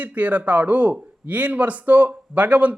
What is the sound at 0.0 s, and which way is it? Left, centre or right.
Speech, right.